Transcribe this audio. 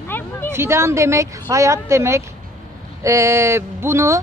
Fidan demek, hayat demek. Bunu